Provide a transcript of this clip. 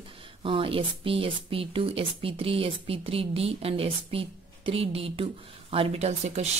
sp, sp2, sp3, sp3d and sp3d2 orbitals యొక్క.